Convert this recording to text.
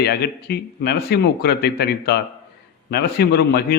அகற்றி நரசிம்ம உக்கிரத்தை தணித்தார். நரசிம்மரும்.